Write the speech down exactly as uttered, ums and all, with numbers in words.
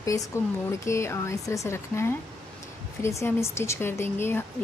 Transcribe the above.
पे इसको मोड़ के इस तरह से रखना है। फिर इसे हम स्टिच कर देंगे।